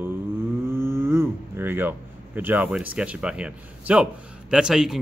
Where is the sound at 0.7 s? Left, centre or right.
Centre.